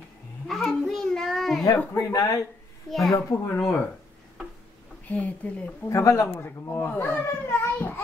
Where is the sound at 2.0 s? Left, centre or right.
Left.